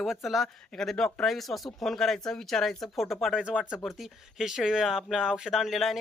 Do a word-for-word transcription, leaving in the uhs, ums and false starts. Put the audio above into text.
चला एखाद्या डॉक्टर आहे विश्वासू, फोन करायचं, विचारायचं, फोटो पाठवायचं व्हॉट्सअपवरती, हे शेळी आपलं औषध आणलेलं आहे. आणि.